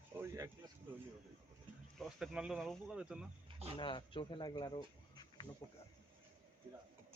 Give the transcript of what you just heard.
ওই এক গ্লাস করে হইলেই হবে। টর্চ লাইট মারলে ওনার উপকার হতো না? না, চোখে লাগলে আরো উপকার।